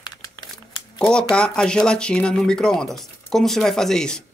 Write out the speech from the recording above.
Colocar a gelatina no micro-ondas. Como você vai fazer isso?